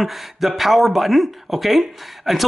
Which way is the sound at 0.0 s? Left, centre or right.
Centre.